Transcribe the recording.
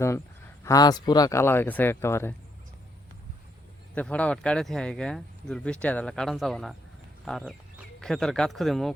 হাঁস পুরা কালা হয়ে গেছে একেবারে। তো ফটাফট কাটে থেকে গে, যদি বৃষ্টি হয় তাহলে কাটান যাব না। আর ক্ষেতের গাত খুঁজে।